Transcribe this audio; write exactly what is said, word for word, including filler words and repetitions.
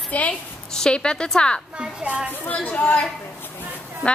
Dink. Shape at the top. Come on, Char. Come on, Char.